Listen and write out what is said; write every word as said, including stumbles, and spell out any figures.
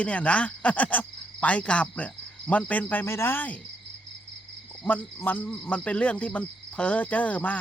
เนี่ยนะ ไปกลับเนี่ย มันเป็นไปไม่ได้ มันมันมันเป็นเรื่องที่มันเพ้อเจ้อมาก